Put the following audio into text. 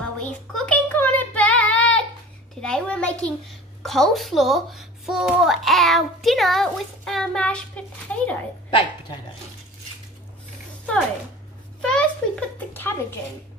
Chloe's Cooking Corner back. Today we're making coleslaw for our dinner with our mashed potato. Baked potato. So, first we put the cabbage in.